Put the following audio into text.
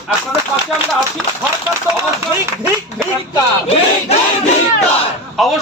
আপনাদের পাশে আমরা আছি। সরকার। ধিক ধিক ধিক্কার।